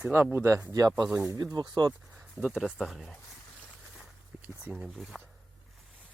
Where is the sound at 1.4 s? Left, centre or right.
Right.